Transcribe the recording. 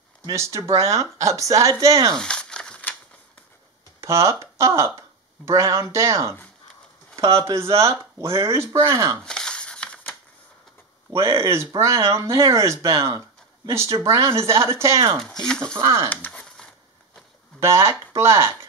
Mr. Brown upside down. Pup up, Brown down. Pup is up, where is Brown? Where is Brown? There is Brown. Mr. Brown is out of town. He's a flying. Back black.